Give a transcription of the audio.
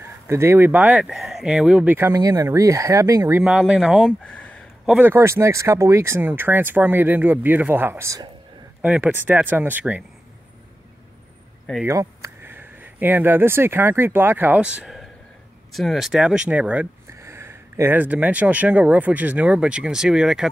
The day we buy it, and we will be coming in and rehabbing, remodeling the home over the course of the next couple weeks and transforming it into a beautiful house. Let me put stats on the screen. There you go. And this is a concrete block house. It's in an established neighborhood. It has dimensional shingle roof, which is newer, but you can see we got to cut